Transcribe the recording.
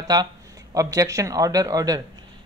था। Objection, order, order.